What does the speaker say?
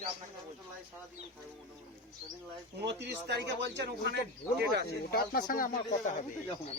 29 তারিখে বলছেন ওখানে ডেট আছে। ওটা আপনার সঙ্গে আমার কথা হবে।